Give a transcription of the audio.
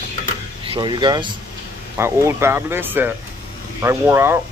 Show you guys my old Babyliss that I wore out.